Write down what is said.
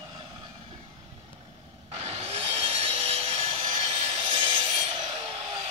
(no speech)